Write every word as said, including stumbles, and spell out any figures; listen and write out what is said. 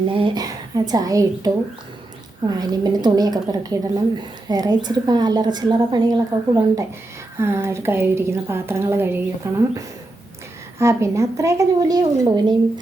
പിന്നെ ചായ ഇട്ടു. ഇനി പിന്നെ തുണിയൊക്കെ പെറുക്കിയിടണം. വേറെ ഇച്ചിരി അല്ലറ ചില്ലറ പണികളൊക്കെ കൂടെ ഉണ്ട്. കയ്യിരിക്കുന്ന പാത്രങ്ങൾ കഴുകി വെക്കണം. ആ പിന്നെ അത്രയൊക്കെ ജോലിയേ ഉള്ളൂ. ഇനിയും.